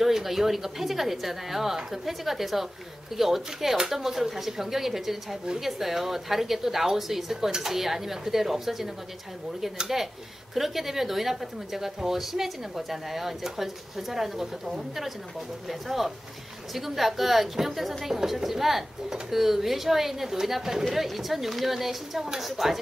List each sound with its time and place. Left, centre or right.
0.0 s a woman's voice: centre
9.9 s a woman's voice: centre
16.7 s a woman's voice: centre